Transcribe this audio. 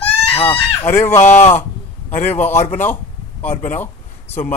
हाँ, अरे वाह, अरे वाह, और बनाओ, और बनाओ। सो।